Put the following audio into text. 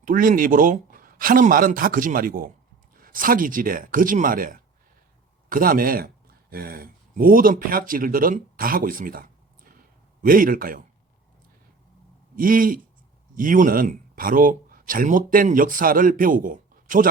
뚫린 입으로 하는 말은 다 거짓말이고 사기질에 거짓말에 그 다음에 모든 폐악질들은 다 하고 있습니다. 왜 이럴까요? 이 이유는 바로 잘못된 역사를 배우고 조작.